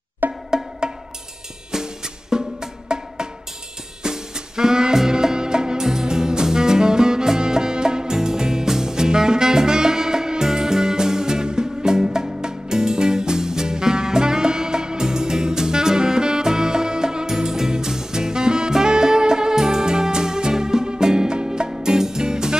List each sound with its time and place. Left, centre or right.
0.2 s music: right
1.7 s music: centre
2.9 s drum: right
4.0 s music: right